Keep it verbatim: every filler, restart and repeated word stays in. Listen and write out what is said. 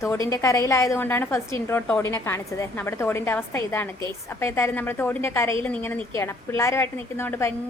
തോടിന്റെ കരയിലായതുകൊണ്ടാണ് first intro തോടിനെ കാണിച്ചത്. നമ്മുടെ തോടിന്റെ അവസ്ഥ ഇതാണ് ഗൈസ്. അപ്പോൾ ഏതായാലും നമ്മുടെ തോടിന്റെ കരയിൽ ഇങ്ങനെ നിൽക്കുകയാണ്. പിള്ളേരുമായിട്ട് നിൽക്കുന്നതുകൊണ്ട് ഭയങ്കര.